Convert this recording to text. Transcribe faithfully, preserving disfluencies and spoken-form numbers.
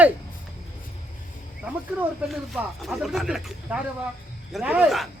நமக்குன்னு ஒரு பெண் இருப்பா. அதை விட்டுட்டு யாரவா? எனக்கு இவள்தான்.